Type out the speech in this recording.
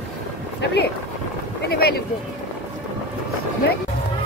Lovely. Pini bai libu.